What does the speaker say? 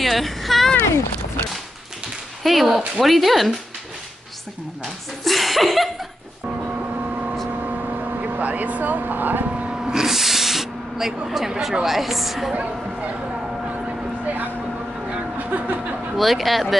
Yeah. Hi. Hey, well, what are you doing? Just looking my best. Your body is so hot. Like, temperature-wise. Look at